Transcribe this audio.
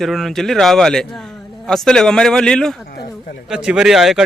చెరువు నుంచి వెళ్ళి రావాలి. వస్తలేవా మరి నీళ్ళు? చివరి ఆయకట్టు.